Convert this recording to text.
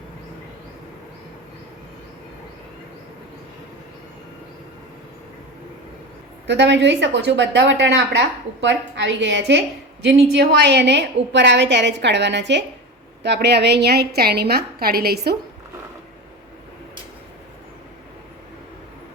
તો તમે જોઈ શકો છો, બધા વટાણા આપણા ઉપર આવી ગયા છે. જે નીચે હોય એને ઉપર આવે ત્યારે જ કાઢવાના છે. તો આપણે હવે અહીંયા એક ચાયણીમાં કાઢી લઈશું.